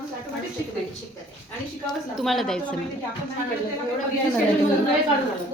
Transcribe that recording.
Automatic शिकते. शिकतात. आणि शिकावंच लागतं. तुम्हाला द्यायचं. माहिती आहे की आपण नाही केलं त्याला काही पर्याय नाही. वेळ काढून.